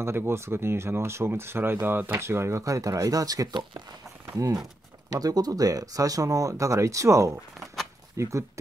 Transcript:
中でゴーストが手にしたのは消滅したライダーたちが描かれたライダーチケット。うん。まあ、ということで、最初の、だから1話を行くって。